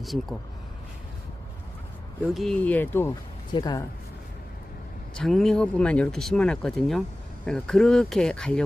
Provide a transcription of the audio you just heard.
심고 여기에도 제가 장미 허브만 이렇게 심어놨거든요. 그러니까 그렇게 가려고.